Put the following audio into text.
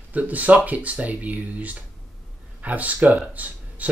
That the sockets they've used have skirts.